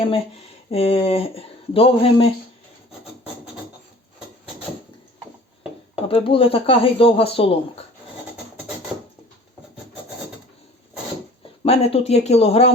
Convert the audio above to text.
Довгими, аби була така гей довга соломка. У мене тут є кілограм.